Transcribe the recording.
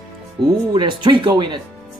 Ooh, there's Treecko in it.